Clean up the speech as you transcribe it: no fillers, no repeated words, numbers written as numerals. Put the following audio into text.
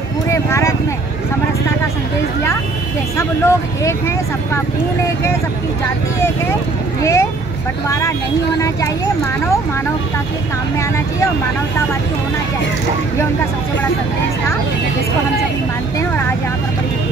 पूरे भारत में समरसता का संदेश दिया कि सब लोग एक हैं, सबका खून एक है, सबकी जाति एक है, ये बंटवारा नहीं होना चाहिए, मानव मानवता के काम में आना चाहिए और मानवतावादी होना चाहिए। ये उनका सबसे बड़ा संदेश था जिसको हम सभी मानते हैं। और आज यहाँ पर बड़ी।